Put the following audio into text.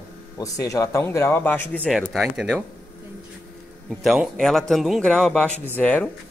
Ou seja, ela está 1 grau abaixo de zero, tá? Entendeu? Entendi. Então, ela estando 1 grau abaixo de zero,